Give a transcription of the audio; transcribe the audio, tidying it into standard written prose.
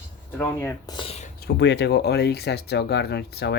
Stronie. Spróbuję tego OLX-a jeszcze ogarnąć całego.